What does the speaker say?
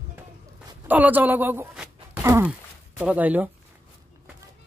তলত যাব লাগিব আকৌ। তলত আহিলোঁ।